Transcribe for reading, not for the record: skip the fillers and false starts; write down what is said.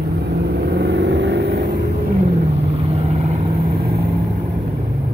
(no speech)